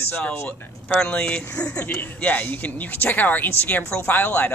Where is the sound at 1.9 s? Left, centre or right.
Left.